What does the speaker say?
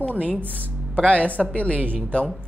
Componentes para essa peleja. Então,